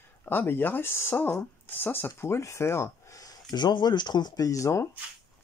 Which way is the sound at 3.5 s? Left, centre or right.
Left.